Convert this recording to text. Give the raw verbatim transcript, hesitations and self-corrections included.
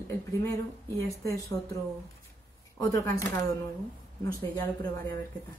El primero, y este es otro, otro que han sacado nuevo. No sé, ya lo probaré a ver qué tal.